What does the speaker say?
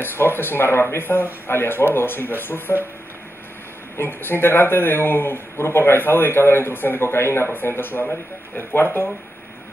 Es Jorge Simarro Arbiza, alias Gordo o Silver Surfer. Es integrante de un grupo organizado dedicado a la introducción de cocaína procedente de Sudamérica. El cuarto.